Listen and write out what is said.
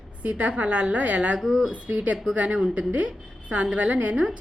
సీతాఫలాల్లో ఎలాగూ స్వీట్ ఎక్కువగానే ఉంటుంది. సో అందువల్ల నేను